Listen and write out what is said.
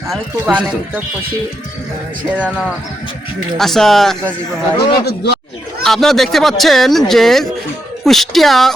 আমি খুব আনন্দিত, খুশি, সে যেন আচ্ছা, দীর্ঘজীবী হয়। আপনারা দেখতে পাচ্ছেন যে কুষ্টিয়া।